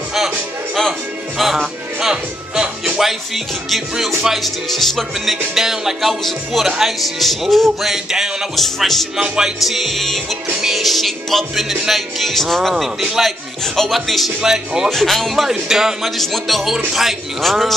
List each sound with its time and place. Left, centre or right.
1.4 s music: centre
3.0 s speech: centre
7.9 s music: centre
8.5 s speech: centre
9.1 s music: centre
9.6 s speech: centre
14.4 s music: centre
14.9 s speech: centre
15.7 s music: centre
16.2 s speech: centre
16.7 s music: centre
17.4 s speech: centre